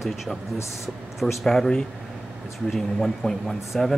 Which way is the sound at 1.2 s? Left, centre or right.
Centre.